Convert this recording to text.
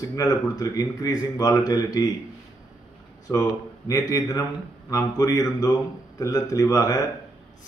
சிக்னலை கொடுத்துருக்கு, increasing volatility. So நேற்றைய தினம் நாம் கூறியிருந்தோம் தெல்ல தெளிவாக.